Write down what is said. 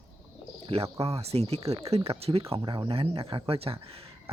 แล้วก็สิ่งที่เกิดขึ้นกับชีวิตของเรานั้นนะคะ ก็จะ